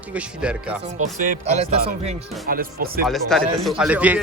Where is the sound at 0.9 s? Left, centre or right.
Right.